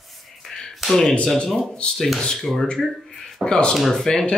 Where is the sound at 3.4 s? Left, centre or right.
Centre.